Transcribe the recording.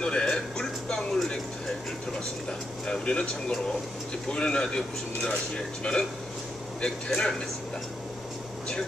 노래 물방울 넥타이를 들어봤습니다. 우리는 참고로 이제 보이는 라디오 보신 분들 아시겠지만은 넥타이는 안 맸습니다.